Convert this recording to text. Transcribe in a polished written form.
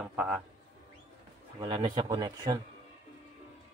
Paa. Wala na siyang connection.